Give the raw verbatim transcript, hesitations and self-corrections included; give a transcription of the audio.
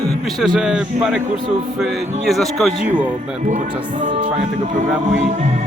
Myślę, że parę kursów y, nie zaszkodziło podczas trwania tego programu i